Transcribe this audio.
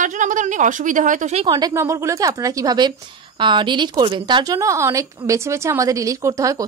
তার জন্য আমাদের অনেক অসুবিধা হয়। তো সেই কন্ট্যাক্ট নম্বরগুলোকে আপনারা কিভাবে ডিলিট করবেন, তার জন্য অনেক বেছে বেছে আমাদের ডিলিট করতে হয়।